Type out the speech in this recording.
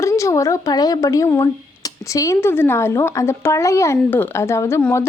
முறிஞ்ச உறவு பழையபடியும் சேர்ந்ததுனாலும் அந்த பழைய அன்பு, அதாவது.